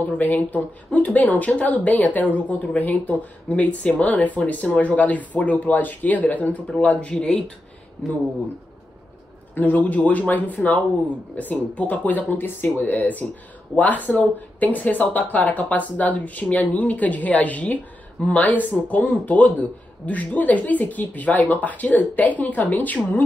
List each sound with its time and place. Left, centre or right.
0.0 s a man's voice: left
9.6 s a man's voice: left